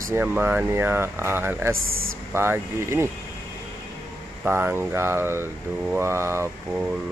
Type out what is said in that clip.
Mania ALS pagi ini tanggal 20.